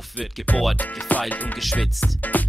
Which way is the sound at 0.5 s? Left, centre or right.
Left.